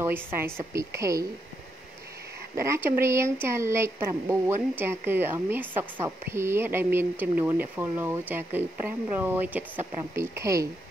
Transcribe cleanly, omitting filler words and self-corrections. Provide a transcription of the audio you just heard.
542K។ តារាចម្រៀងចាលេខ9ចាគឺមាសសុកសោភា ដែលមានចំនួនអ្នក follow ចាគឺ 577K។